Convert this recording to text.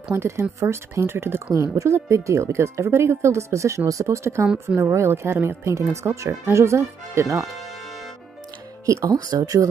Appointed him first painter to the Queen, which was a big deal because everybody who filled this position was supposed to come from the Royal Academy of Painting and Sculpture, and Joseph did not. He also drew a